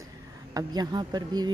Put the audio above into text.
अब यहाँ पर भी।